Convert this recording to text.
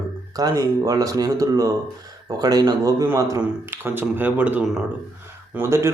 కానీ వాళ్ళ స్నేహితుల్లో ఒకడైన గోపి మాత్రం కొంచెం భయపడుతూ ఉన్నాడు. మొదటి.